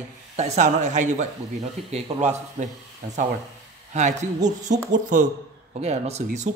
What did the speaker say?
Tại sao nó lại hay như vậy? Bởi vì nó thiết kế con loa đây đằng sau này, hai chữ sub woofer, có nghĩa là nó xử lý sub.